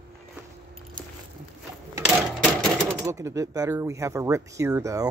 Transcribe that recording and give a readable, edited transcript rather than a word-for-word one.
This one's looking a bit better. We have a rip here though.